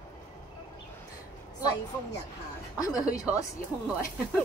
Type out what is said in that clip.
世風日下。我係咪去咗時空位？